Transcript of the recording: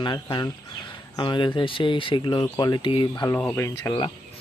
কারণ আমার কাছে এসেই সেগুলোর কোয়ালিটি ভালো হবে ইনশাল্লাহ।